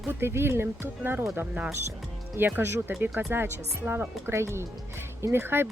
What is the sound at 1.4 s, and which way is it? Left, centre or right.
Speech, right.